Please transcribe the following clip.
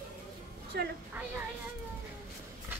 চলো।